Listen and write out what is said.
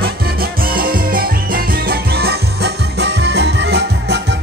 (no speech)